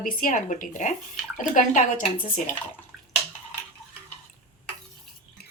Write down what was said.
ಬಿಸಿ ಆಗಿಬಿಟ್ಟಿದ್ರೆ ಅದು ಗಂಟಾಗೋ ಚಾನ್ಸಸ್ ಇರುತ್ತೆ.